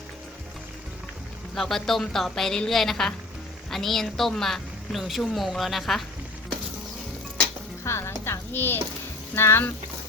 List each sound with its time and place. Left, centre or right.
1.5 s a woman's voice: centre
7.9 s stir: left
9.3 s speech: left